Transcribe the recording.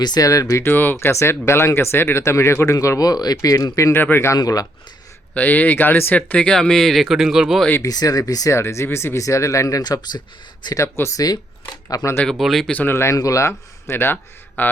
ভিসিআরের video cassette, বেলাং cassette, এটাতে আমি recording করব এই পেন ড্রাইভের গানগুলা। তো এই গাড়ির সেট থেকে আমি রেকর্ডিং করব এই ভিসিআরে, জিবিসি ভিসিআরে লাইন টাইন সব সেট আপ করছি। আপনাদেরকে বলি পিছনের লাইনগুলা এটা।